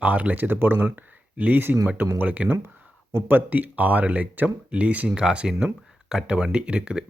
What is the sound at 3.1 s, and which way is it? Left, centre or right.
Speech, right.